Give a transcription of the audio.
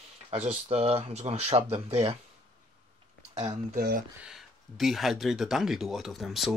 I'm just gonna shove them there and dehydrate the dangly-do out of them. So